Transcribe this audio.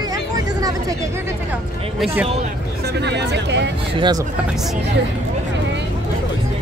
M4 doesn't have a ticket. You're good to go. Thank you. Ticket. She has a pass.